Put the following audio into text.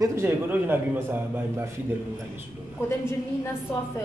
Sitou cheri, kote w jwenn agiman sa a bay m pa fidèl pou m lage sou do m la? Kote m jwenn li nan sa w fè.